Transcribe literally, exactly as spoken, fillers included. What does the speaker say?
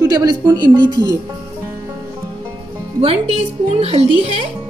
To table spoon इमली थी ये। वन टीस्पून हल्दी है।